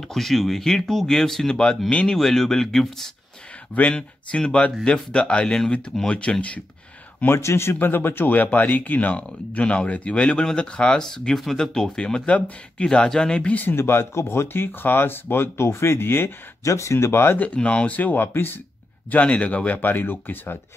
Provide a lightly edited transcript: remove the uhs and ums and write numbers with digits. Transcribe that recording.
खुशी हुई। He too gave Sindbad many valuable gifts when Sindbad left the island with merchant ship. Merchant ship मतलब बच्चों व्यापारी की नाव, जो नाव रहती है। वैल्यूएबल मतलब खास, गिफ्ट मतलब तोहफे, मतलब कि राजा ने भी सिंदबाद को बहुत ही खास बहुत तोहफे दिए जब सिंदबाद नाव से वापस जाने लगा व्यापारी लोग के साथ।